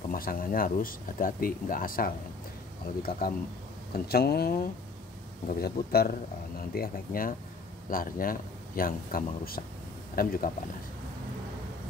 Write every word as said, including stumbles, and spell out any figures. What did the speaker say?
Pemasangannya harus hati-hati, nggak asal. Kalau kita kenceng nggak bisa putar, nanti efeknya larnya yang gampang rusak, rem juga panas.